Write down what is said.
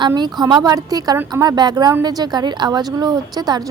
আমি ক্ষমা প্রার্থী, কারণ আমার ব্যাকগ্রাউন্ডে যে গাড়ির আওয়াজগুলো হচ্ছে তার জন্য।